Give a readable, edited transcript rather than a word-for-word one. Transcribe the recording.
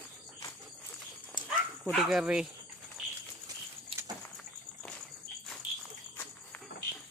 കൂട്ടിക്കയറി.